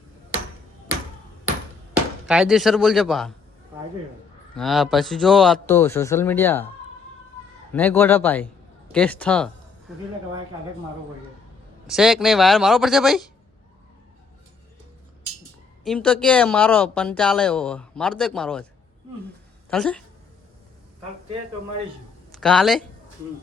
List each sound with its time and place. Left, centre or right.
2.2 s speech: centre
4.5 s speech: centre
7.7 s speech: centre
11.9 s speech: centre
15.8 s speech: centre
19.7 s speech: centre
22.3 s speech: centre